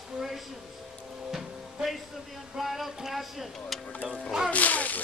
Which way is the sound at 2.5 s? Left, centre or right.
Centre.